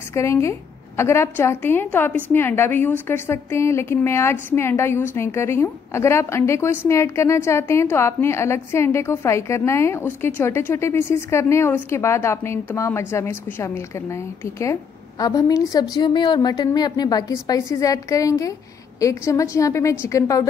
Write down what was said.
करेंगे। अगर आप चाहते हैं तो आप इसमें अंडा भी यूज़ कर सकते हैं, लेकिन मैं आज इसमें अंडा यूज़ नहीं कर रही हूँ। अगर आप अंडे को इसमें ऐड करना चाहते हैं तो आपने अलग से अंडे को फ्राई करना है, उसके छोटे छोटे पीसेस करने हैं और उसके बाद आपने इन तमाम अज्जा में इसको शामिल करना है, ठीक है। अब हम इन सब्जियों में और मटन में अपने बाकी स्पाइसेस ऐड करेंगे। एक चम्मच यहाँ पे मैं चिकन पाउडर।